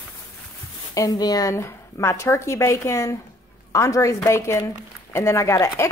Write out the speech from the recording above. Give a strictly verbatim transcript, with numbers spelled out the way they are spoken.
And then my turkey bacon, Andre's bacon, and then I got an